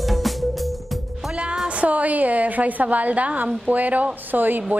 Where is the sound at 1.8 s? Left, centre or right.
Right.